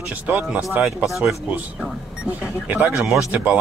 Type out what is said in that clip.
Частоты настраивать под свой вкус. И также можете